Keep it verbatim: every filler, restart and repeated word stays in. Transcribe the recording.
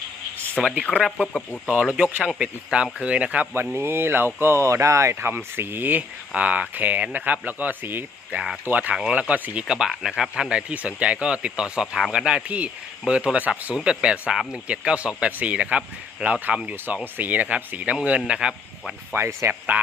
สวัสดีครับพบกับอู่ต่อรถยกช่างเป็ดอีกตามเคยนะครับ วันนี้เราก็ได้ทำสีอ่าแขนนะครับ แล้วก็สีอ่าตัวถังแล้วก็สีกระบะนะครับ ท่านใดที่สนใจก็ติดต่อสอบถามกันได้ที่เบอร์โทรศัพท์ ศูนย์ แปด แปด สาม หนึ่ง เจ็ด เก้า สอง แปด สี่ นะครับ เราทำอยู่ สอง สีนะครับ สีน้ำเงินนะครับควันไฟแสบตา